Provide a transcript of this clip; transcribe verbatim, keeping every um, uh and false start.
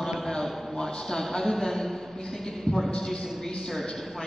About Watchdog, other than we think it important to do some research to find.